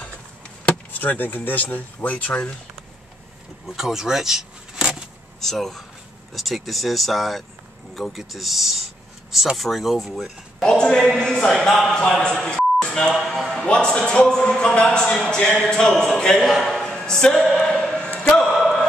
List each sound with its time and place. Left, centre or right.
0.7 s speech: left
3.6 s speech: centre
5.4 s speech: centre
10.6 s speech: centre
12.8 s a sound: centre
13.1 s speech: centre
13.7 s speech: centre
16.4 s speech: centre
17.6 s a sound: centre